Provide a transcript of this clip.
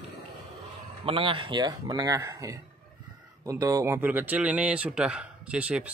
Menengah ya, menengah ya. Untuk mobil kecil ini sudah cc.